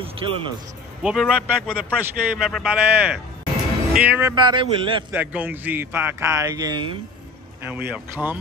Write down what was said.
Is killing us. We'll be right back with a fresh game, everybody. Everybody, we left that Gongxi Fa Cai game, and we have come